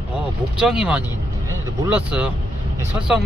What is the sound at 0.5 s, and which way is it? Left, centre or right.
Speech, centre.